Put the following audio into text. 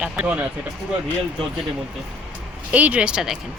ধরনের আছে, এটা পুরো রিয়েল জর্জেটের মধ্যে। এই ড্রেসটা দেখেন।